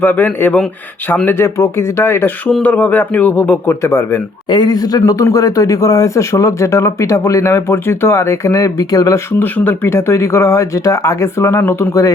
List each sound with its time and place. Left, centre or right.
0.0 s a man's voice: left
1.4 s speech: left
2.6 s a man's voice: left
3.7 s speech: left
4.4 s speech: left
5.2 s speech: left
8.5 s speech: left
9.4 s a man's voice: left
9.9 s speech: left